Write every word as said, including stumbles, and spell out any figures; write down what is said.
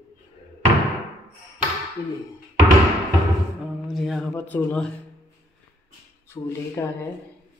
और यहाँ पर चूल्हा चूल्हे का है।